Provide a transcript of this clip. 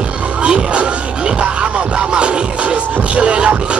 Yeah, nigga, I'm about my business. Killing all these.